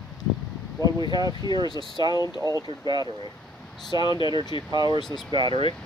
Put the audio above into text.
What we have here is a sound altered battery. Sound energy powers this battery.